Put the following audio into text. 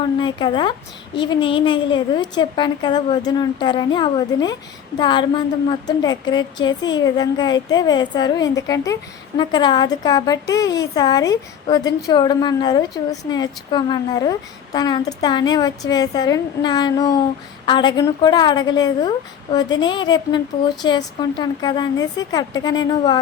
ఉన్నాయి కదా, ఇవి నేను వేయలేదు, చెప్పాను కదా వదిన ఉంటారని. ఆ వదినే దారమందం మొత్తం డెకరేట్ చేసి ఈ విధంగా అయితే వేశారు. ఎందుకంటే నాకు రాదు కాబట్టి ఈసారి వదిన చూడమన్నారు, చూసి నేర్చుకోమన్నారు. తన అంతట తానే వచ్చి వేశారు. నేను అడగను కూడా అడగలేదు. వదినే రేపు నేను పూజ చేసుకుంటాను కదా అనేసి కరెక్ట్గా నేను.